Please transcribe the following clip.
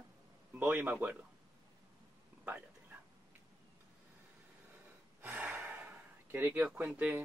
Voy y me acuerdo. Vaya tela. ¿Queréis que os cuente?